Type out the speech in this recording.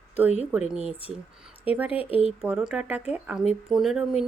তৈরি করে নিয়েছি। এবারে এই পরোটাটাকে আমি 15 মিনিট।